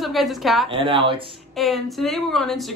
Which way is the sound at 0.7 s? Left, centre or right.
Centre.